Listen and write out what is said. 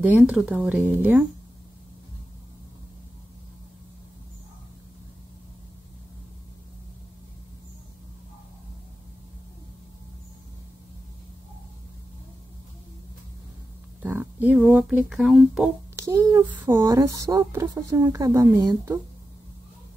Dentro da orelha. Tá? E vou aplicar um pouquinho fora, só pra fazer um acabamento.